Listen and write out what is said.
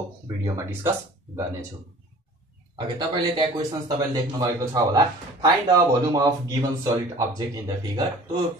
भिडियोमा डिस्कस गर्नेछु। ओके, तपाईँले त्यहाँ क्वेसन्स तपाईँले देख्नु भएको छ होला, find the volume of given solid object in the figure. त्यो।